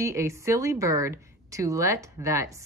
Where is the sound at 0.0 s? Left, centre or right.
Centre.